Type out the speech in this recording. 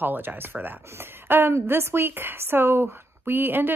Apologize for that. This week, so we ended